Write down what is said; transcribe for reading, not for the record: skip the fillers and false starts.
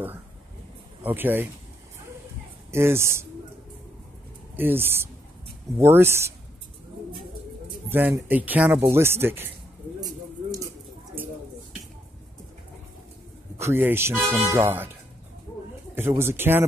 Okay, is worse than a cannibalistic creation from God. If it was a cannibal